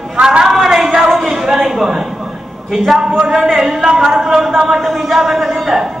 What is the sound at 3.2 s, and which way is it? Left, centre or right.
Speech, centre.